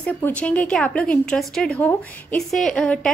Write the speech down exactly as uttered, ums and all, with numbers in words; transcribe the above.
से पूछेंगे कि आप लोग इंटरेस्टेड हो इससे।